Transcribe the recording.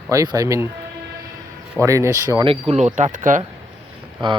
Wife, I mean Orin এসে অনেকগুলো টাটকা।